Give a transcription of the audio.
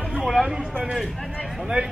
On l'a nous cette année. On a.